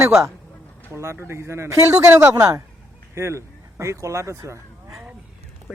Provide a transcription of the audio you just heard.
কেনেকুৱা? কলাটো দেখিছানে নাই? ফিল্ডটো কেনেকুৱা আপোনাৰ? ফেল, এই কলাটো চোৱা।